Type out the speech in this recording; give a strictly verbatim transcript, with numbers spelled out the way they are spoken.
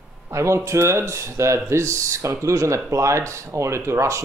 I want to add that this conclusion applied only to Russian.